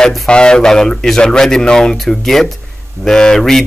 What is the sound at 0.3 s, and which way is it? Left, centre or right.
Speech, centre.